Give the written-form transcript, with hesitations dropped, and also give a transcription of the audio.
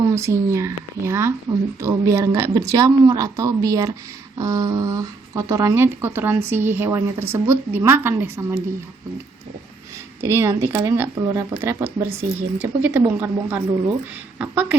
Fungsinya ya, untuk biar nggak berjamur atau biar kotoran si hewannya tersebut dimakan deh sama dia begitu. Jadi nanti kalian nggak perlu repot-repot bersihin. Coba kita bongkar-bongkar dulu apakah.